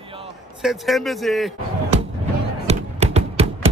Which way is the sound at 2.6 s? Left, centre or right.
Right.